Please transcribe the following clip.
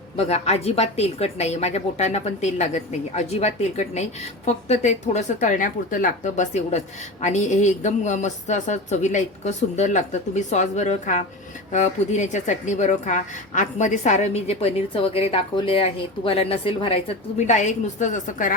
बघा, अजिबात तेलकट नाही, माझ्या बोटांना पण तेल लागत नाही, अजिबात तेलकट नाही, फक्त ते थोडंसं तळण्यापुरतं लागतं, बस एवढंच. आणि हे एकदम मस्त असं चवीला इतकं सुंदर लागतं. तुम्ही सॉसबरोबर खा, पुदिन्याच्या चटणीबरोबर खा. आतमध्ये सारं मी जे पनीरचं वगैरे दाखवले आहे, तुम्हाला नसेल भरायचं तुम्ही डायरेक्ट नुसतंच असं करा.